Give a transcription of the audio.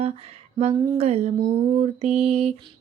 Mangalmurti.